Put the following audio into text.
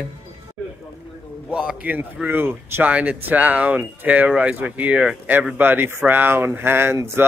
Walking through Chinatown, Terrorizer here. Everybody frown, hands up.